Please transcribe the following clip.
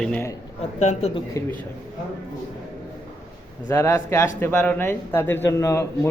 অত্যন্ত দুঃখের বিষয়। যারা আজকে আসতে পারো নাই তাদের জন্য।